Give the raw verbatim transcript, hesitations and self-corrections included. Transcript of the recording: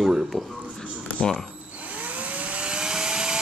Whirlpool. Vamos lá.